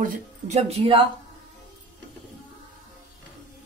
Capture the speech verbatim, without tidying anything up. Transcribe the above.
और जब जीरा।